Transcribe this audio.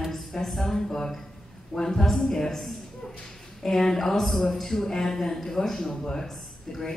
Times best-selling book, 1,000 Gifts, and also of two Advent devotional books, The Great